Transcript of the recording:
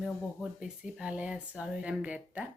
আমিও বহুত বেছি ভালে আছোঁ। আৰু টাইম 1:30।